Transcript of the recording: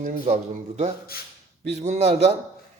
Var bizim burada. Biz bunlardan